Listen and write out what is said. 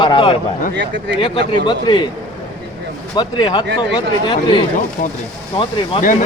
31, 32, 32, 732, 33, 34, 35.